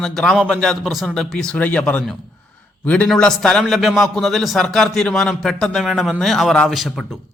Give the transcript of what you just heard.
ഗ്രാമപഞ്ചായത്ത് president P Surayya പറഞ്ഞു. വീടിനുള്ള സ്ഥലം ലഭ്യമാക്കുന്നതിൽ സർക്കാർ തീരുമാനം പെട്ടെന്ന് വേണമെന്ന് അവർ ആവശ്യപ്പെട്ടു.